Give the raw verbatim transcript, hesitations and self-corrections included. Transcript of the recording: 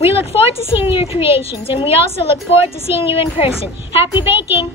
We look forward to seeing your creations, and we also look forward to seeing you in person. Happy baking!